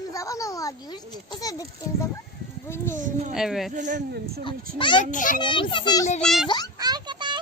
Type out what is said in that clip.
Zaman olma diyoruz. Bu sevdiklerimize bunu. Evet. Güzelenmemiş. Onun içine yanına koyalım. Mısırlarımıza.